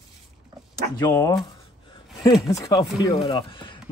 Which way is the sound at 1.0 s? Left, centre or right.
Centre.